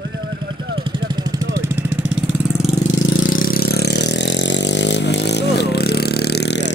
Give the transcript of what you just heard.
Podría haber matado, mirá cómo estoy. Todo, boludo. ¿Qué querés que haga?